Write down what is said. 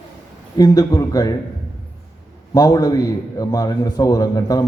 இந்து குருக்கள், மௌலவி எங்கள் சகோதரங்கள்.